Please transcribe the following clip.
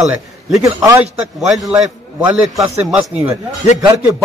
है, लेकिन आज तक वाइल्ड लाइफ वाले टस से मस नहीं हुए। ये घर के।